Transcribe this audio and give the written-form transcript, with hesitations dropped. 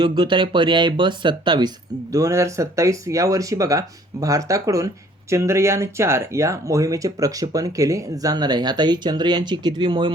योग्य उत्तर आहे पर्याय ब 27. 2027 या वर्षी बघा भारताकडून चंद्रयान 4 या मोहिमेचे प्रक्षेपण केले जाणार आहे. आता ही चंद्रयानची कितवी मोहीम?